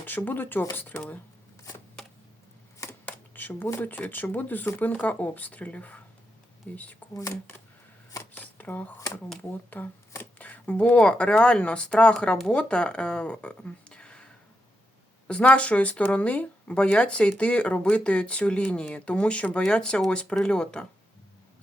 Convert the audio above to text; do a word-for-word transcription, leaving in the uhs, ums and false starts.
Чи будуть обстріли? Чи будуть, чи буде зупинка обстрілів? Військові, страх, робота. Бо реально страх, робота е, з нашої сторони бояться йти робити цю лінію, тому що бояться ось прильота.